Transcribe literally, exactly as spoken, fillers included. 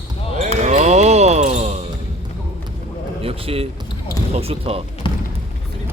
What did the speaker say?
야, 역시 톱 슈터.